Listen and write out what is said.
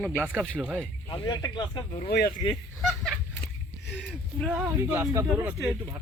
Glass cup ছিল ভাই। আমি একটা গ্লাস কাপ ধরবোই আজকে। পুরা গ্লাস কাপ ধরো না তুমি, একটু।